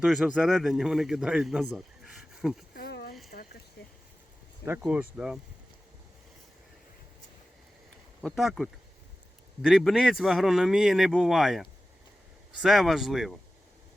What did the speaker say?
Той, що всередині, вони кидають назад. О, вон також є. Також, да. Отак от. Дрібниць в агрономії не буває. Все важливо.